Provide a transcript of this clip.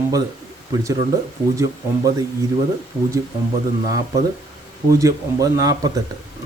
9 പിടിച്ചിട്ടുണ്ട്. 09 20, 09 40, 09 48.